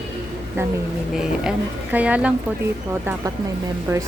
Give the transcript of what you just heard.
namimili. And kaya lang po dito, dapat may members.